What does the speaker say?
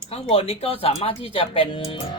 ข้างบนนี้ก็สามารถที่จะเป็น